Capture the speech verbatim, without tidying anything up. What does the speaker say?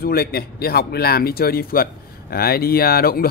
Du lịch này, đi học, đi làm, đi chơi, đi phượt. Đấy, đi đâu cũng được.